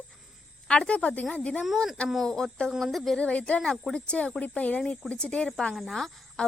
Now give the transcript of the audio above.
அடுத்து பார்த்திங்கன்னா, தினமும் நம்ம ஒருத்தவங்க வந்து வெறும் வயிற்றுல நான் குடிப்பேன் இளநீர் குடிச்சிட்டே இருப்பாங்கன்னா.